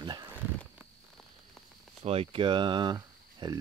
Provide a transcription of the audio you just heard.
It's like, hello.